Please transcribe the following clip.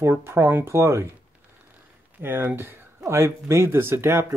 4-prong plug. And I've made this adapter.